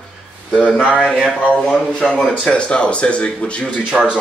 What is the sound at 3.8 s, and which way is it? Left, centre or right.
Speech, right.